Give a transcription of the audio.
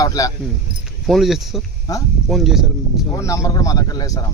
రావట్లే. ఫోన్లు చేస్తే సార్? ఆ? ఫోన్ చేశారు? ఫోన్ నెంబర్ కూడా మా దగ్గర లేదు సార్.